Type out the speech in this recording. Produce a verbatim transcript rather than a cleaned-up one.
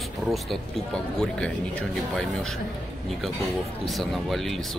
Просто тупо горькое, ничего не поймешь. Никакого вкуса навалили.